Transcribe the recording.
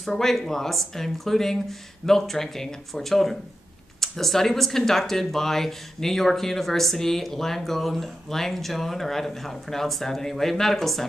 For weight loss, including milk drinking for children. The study was conducted by New York University Langone, or I don't know how to pronounce that anyway, Medical Center.